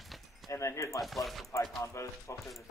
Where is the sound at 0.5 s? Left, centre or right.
Left.